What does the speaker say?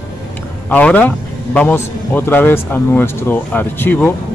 Ahora vamos otra vez a nuestro archivo.